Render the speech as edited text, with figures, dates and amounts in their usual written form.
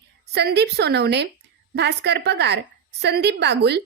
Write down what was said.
Sandeep Sonawane, Bhaskar Pagar, Sandeep Bagul.